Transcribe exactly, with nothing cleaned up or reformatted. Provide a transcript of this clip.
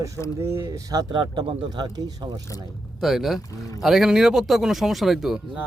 সন্ধে সাতটা আটটা পর্যন্ত থাকি, সমস্যা নাই। তাই না? আর এখানে নিরাপত্তা কোনো সমস্যা নাই তো? না।